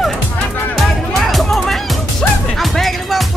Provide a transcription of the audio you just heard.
Come on, man. You tripping. I'm bagging them up.